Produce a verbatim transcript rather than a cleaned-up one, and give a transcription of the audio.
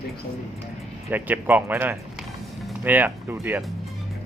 อยากเก็บกล่องไว้หน่อย ไม่อยากดูเดือน